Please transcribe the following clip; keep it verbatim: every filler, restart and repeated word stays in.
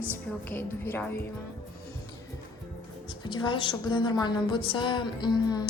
Принципі, окей, довіряю йому. Сподіваюсь, що буде нормально, бо це м,